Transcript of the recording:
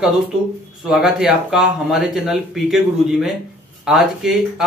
दोस्तों, स्वागत है आपका हमारे चैनल पीके गुरुजी में। आज के।